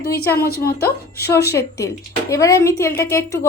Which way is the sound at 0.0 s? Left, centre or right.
Left.